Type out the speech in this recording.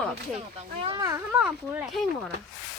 케이크. 아니 엄마 한 번만 볼래. 케이크 먹어라.